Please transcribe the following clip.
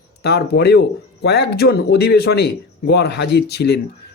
তারপরেও কয়েকজন অধিবেশনে গড় হাজির ছিলেন।